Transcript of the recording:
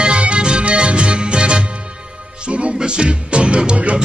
Solo un besito te voy a